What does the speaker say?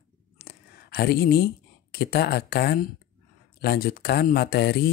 Hari ini kita akan lanjutkan materi